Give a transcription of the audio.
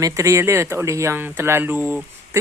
Material dia tak boleh yang terlalu.